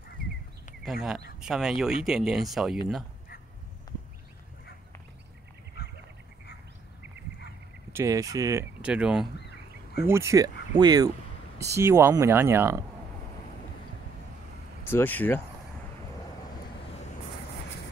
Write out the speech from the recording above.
看看上面有一点点小云呢。这也是这种乌雀为西王母娘娘择食。